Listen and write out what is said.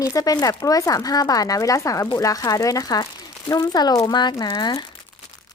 นี้จะเป็นแบบกล้วย 35 บาทนะ เวลาสั่งระบุราคาด้วยนะคะ นุ่ม slow มากนะ